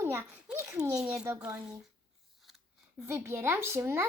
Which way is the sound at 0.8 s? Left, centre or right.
Right.